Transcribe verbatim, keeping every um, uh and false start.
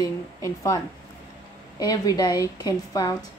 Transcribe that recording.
And fun. Every day can found.